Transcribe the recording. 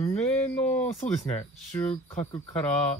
梅の、そうですね、収穫から。